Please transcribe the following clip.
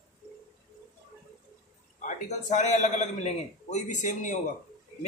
Article सारे अलग अलग मिलेंगे, कोई भी सेम नहीं होगा।